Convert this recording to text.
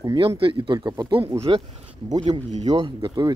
Документы, и только потом уже будем ее готовить.